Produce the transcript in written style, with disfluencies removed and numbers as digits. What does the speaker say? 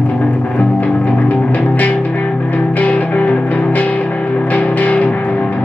(no speech)